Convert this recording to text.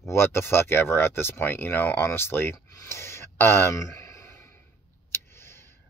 What the fuck ever at this point, you know, honestly.